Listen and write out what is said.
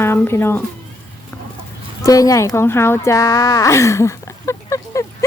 ามพี่น้อง เจ๊ใหญ่ของเฮาจ้า